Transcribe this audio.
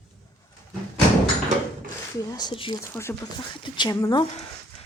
Chwilę sobie drzwi otworzę, bo trochę tu ciemno.